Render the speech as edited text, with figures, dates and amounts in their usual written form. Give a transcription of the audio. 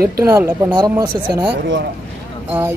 8 நாள். அப்போ நரமாச செனை.